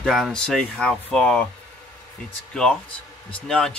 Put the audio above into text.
Down and see how far it's got. It's 90.